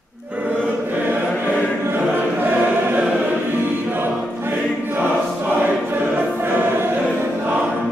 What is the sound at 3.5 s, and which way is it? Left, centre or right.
Choir, right.